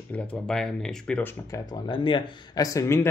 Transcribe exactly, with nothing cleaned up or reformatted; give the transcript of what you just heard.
Illetve a Bayernnél is pirosnak kellett volna lennie. Ez, hogy minden